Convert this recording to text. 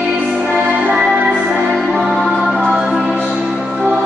Észreveszed magad is.